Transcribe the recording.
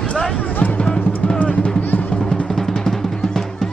Ladies and gentlemen.